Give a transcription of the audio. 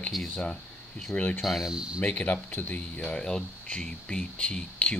He's really trying to make it up to the LGBTQ.